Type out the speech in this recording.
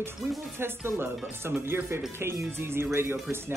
Which we will test the love of some of your favorite KUZZ radio personalities.